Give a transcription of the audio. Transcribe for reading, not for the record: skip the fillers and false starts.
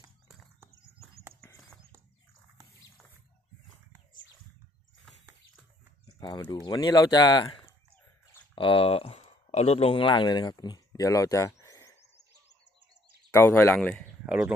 พามาดูวันนี้เราจะ เอารถลงข้างล่างเลยนะครับเดี๋ยวเราจะ เกาถอยหลังเลยเอารถลง